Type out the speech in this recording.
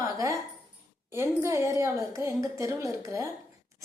ஆக எங்கள் ஏரியாவில் இருக்கிற, எங்கள் தெருவில் இருக்கிற.